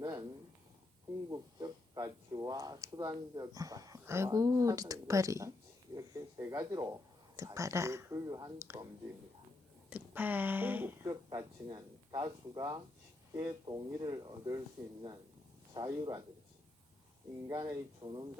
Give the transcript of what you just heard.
궁극적 가치와 수단적 가치와 아이고, 우리 득팔이. 차등적 가치, 이렇게 세 가지로 득팔아. 가치를 분류한 범주입니다. 득팔. 궁극적 가치는 다수가 쉽게 동의를 얻을 수 있는 자유라든지 인간의 존엄.